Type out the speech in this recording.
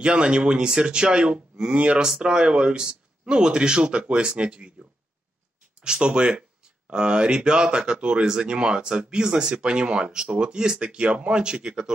Я на него не серчаю, не расстраиваюсь. Ну вот решил такое снять видео, чтобы ребята, которые занимаются в бизнесе, понимали, что вот есть такие обманщики, которые